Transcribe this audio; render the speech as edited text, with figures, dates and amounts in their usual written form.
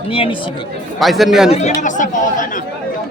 নিয়ে নিছি ভাই। পাইছেন, নিয়ে নিছেন। হরিয়ানা বাচ্চা পাওয়া যায় না।